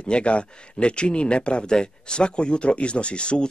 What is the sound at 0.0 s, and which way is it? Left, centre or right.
Speech, left.